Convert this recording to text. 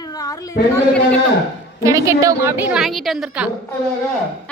அருள் இருந்தால் கிடைக்கட்டும் அப்படின்னு வாங்கிட்டு வந்திருக்கா.